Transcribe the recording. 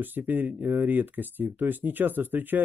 Степень редкости. То есть не часто встречается.